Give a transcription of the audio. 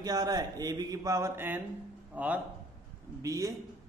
क्या आ रहा है, ए बी की पावर एन और बी ए।